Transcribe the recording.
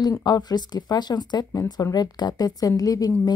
Pulling off risky fashion statements on red carpets and leaving many.